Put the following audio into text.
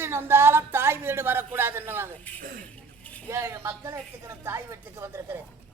வந்தாலும் தாய் வீடு வரக்கூடாதுன்னுவாங்க. 7 மக்களை எடுத்துக்கிற தாய் வீட்டுக்கு வந்திருக்கிறேன்.